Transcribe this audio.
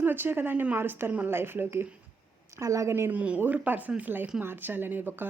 వచ్చే కదండి మారుస్తారు మన లైఫ్లోకి. అలాగే నేను more persons life మార్చాలనే ఒక.